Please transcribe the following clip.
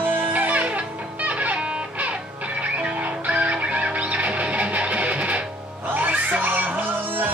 I saw her.